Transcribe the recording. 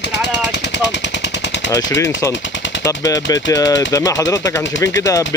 على 20 سم. 20 سم. طب زي ما حضرتك إحنا شايفين كده.